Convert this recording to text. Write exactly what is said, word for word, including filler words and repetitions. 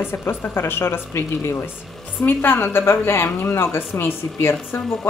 а просто хорошо распределилась. В сметану добавляем немного смеси перцев, буквально.